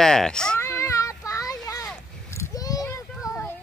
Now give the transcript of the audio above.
Yes.